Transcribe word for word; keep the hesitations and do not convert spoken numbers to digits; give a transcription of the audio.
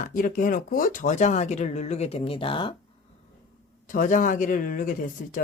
이렇게 해놓고 저장하기를 누르게 됩니다. 저장하기를 누르게 됐을 적.